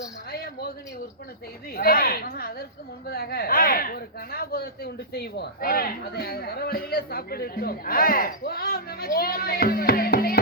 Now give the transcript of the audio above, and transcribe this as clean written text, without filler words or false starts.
மாய மோகினி உற்பத்தி செய்து அதற்கு முன்பதாக ஒரு கணாபோதத்தை உண்டு செய்வோம். அதை வர வழியிலே சாப்பிட்டுட்டோம். ஓம் நமச்சிவாய.